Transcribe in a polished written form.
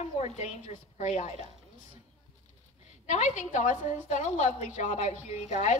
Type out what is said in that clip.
More dangerous prey items. Now, I think Dawsa has done a lovely job out here, you guys.